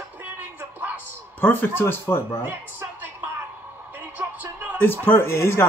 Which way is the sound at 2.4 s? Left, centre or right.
Right.